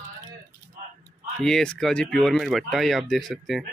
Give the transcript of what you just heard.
ये इसका जी प्योर में दुपट्टा, ये आप देख सकते हैं।